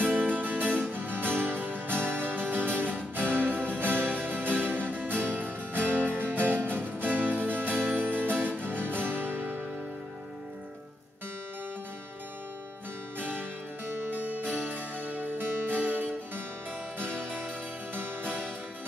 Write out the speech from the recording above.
(no speech)